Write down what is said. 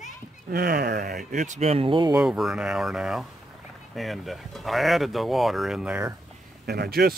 Alright, it's been a little over an hour now, and I added the water in there, and I just